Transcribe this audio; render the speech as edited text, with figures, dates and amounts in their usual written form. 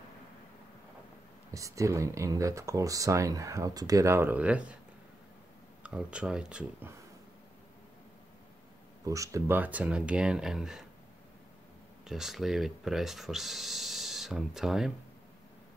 It's still in that call sign. How to get out of that? I'll try to push the button again and just leave it pressed for some time.